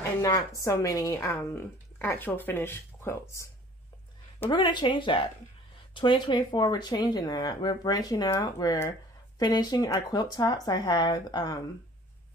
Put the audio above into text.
And not so many actual finished quilts. But we're going to change that. 2024, we're changing that. We're branching out. We're finishing our quilt tops. I have